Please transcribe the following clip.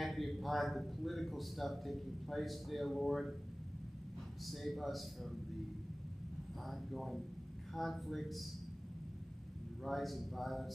Be upon the political stuff taking place today, Lord. Save us from the ongoing conflicts and the rising violence.